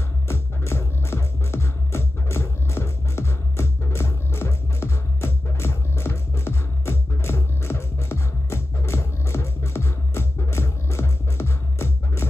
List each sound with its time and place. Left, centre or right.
0.3 s music: left